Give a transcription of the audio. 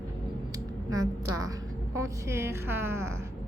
นะจ๊ะ โอเคค่ะ